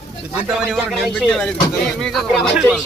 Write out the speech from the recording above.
चिंतामणीवरून नेऊन भेटणे. 11 85.